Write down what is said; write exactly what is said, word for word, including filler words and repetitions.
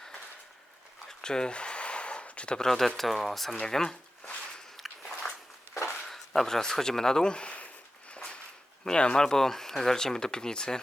Czy, czy to prawda, to sam nie wiem. Dobrze, schodzimy na dół. Nie wiem, albo zalecimy do piwnicy.